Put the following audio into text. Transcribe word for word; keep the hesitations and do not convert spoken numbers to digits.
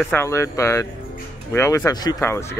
Outlet, but we always have Shoe Palace, you